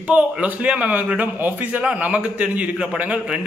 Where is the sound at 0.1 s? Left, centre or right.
Right.